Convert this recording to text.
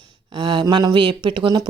మనం వేపి పెట్టుకున్న.